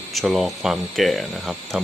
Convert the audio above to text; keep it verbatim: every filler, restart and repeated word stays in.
ชะลอความแก่นะครับทำ